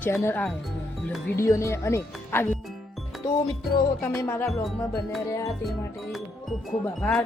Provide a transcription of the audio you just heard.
Channel, આ વિડીયોને અને આ. તો મિત્રો, તમે મારા બ્લોગમાં બન્યા રહ્યા તે માટે ખૂબ ખૂબ આભાર.